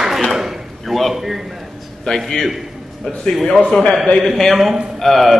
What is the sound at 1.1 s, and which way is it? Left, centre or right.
Speech, centre.